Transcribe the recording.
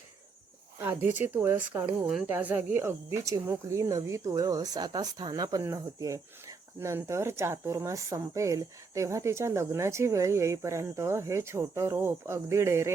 आधीची तुळस काढून त्या जागी अगदी चिमुकली नवी तुळस आता स्थानापन्न होतीये. नंतर चातुर्मास संपेल तेव्हा तिच्या लग्नाची वेळ येईपर्यंत हे छोटं रोप अगदी डेरे.